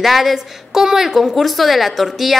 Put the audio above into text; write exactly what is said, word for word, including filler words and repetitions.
Como el concurso de la tortilla.